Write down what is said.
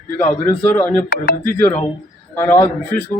एक अग्रेसर आणि प्रगतीचे राहू. आणि आज विशेष करून.